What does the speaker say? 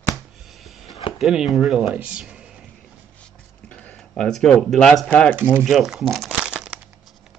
Didn't even realize. Let's go. The last pack, Mojo. Come on.